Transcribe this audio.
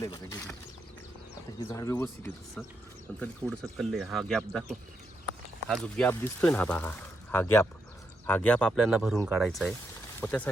बघा हे झाड. आता हे झाड व्यवस्थित आहे तसं, पण तरी थोडंसं कल्ले. हा गॅप दाखव. हा जो गॅप दिसतोय ना, हा बघा, हा गॅप आपल्याला भरून काढायचा आहे. मग त्यासाठी.